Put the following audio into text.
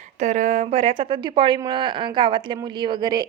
तर बऱ्याच आता दीपावलीमुळं गावातल्या मुली वगैरे.